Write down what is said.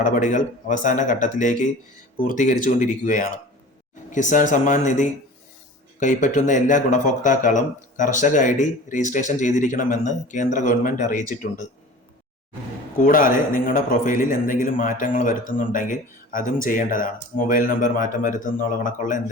നടപടികൾ അവസാന ഘട്ടത്തിലേക്ക് പൂർത്തീകരിച്ചുകൊണ്ടിരിക്കുകയാണ്. കിസാൻ സമ്മാൻ നിധി കൈപ്പറ്റുന്ന എല്ലാ ഗുണഭോക്താക്കളും കർഷക ID registration ചെയ്തിരിക്കണമെന്ന് കേന്ദ്ര ഗവൺമെൻറ് അറിയിച്ചിട്ടുണ്ട്. കൂടാതെ നിങ്ങളുടെ പ്രൊഫൈലിൽ എന്തെങ്കിലും മാറ്റങ്ങൾ വരുത്തുന്നുണ്ടെങ്കിൽ അതും ചെയ്യേണ്ടതാണ്. മൊബൈൽ നമ്പർ മാറ്റം വരുത്തുന്ന കണക്കുള്ള.